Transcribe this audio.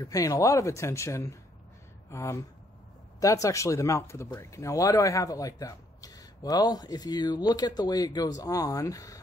You're paying a lot of attention, that's actually the mount for the brake. Now, why do I have it like that? Well, if you look at the way it goes on,